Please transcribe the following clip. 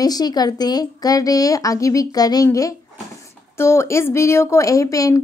हमेशा ही करते हैं, कर रहे हैं, आगे भी करेंगे। तो इस वीडियो को यहीं पे एंड।